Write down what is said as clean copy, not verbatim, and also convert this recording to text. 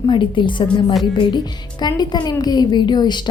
ಮಾಡಿ ತಿಳಿಸೋದನ್ನ ಮರಿಬೇಡಿ. ಖಂಡಿತ ನಿಮಗೆ ಈ ವಿಡಿಯೋ ಇಷ್ಟ.